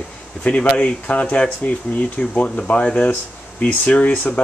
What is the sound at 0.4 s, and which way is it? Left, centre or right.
Speech, left.